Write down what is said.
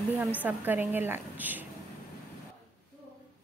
अभी हम सब करेंगे लंच।